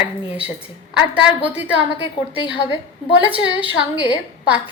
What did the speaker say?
নিয়ে এসেছে, আর তার গতি তো আমাকে করতেই হবে। বলেছে সঙ্গে।